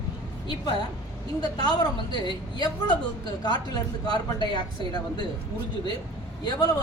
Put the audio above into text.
இப்போ இந்த தாவரம் வந்து எவ்வளவு காற்றிலிருந்து கார்பன் டை ஆக்சைடை வந்து உறிஞ்சுது, எவ்வளவு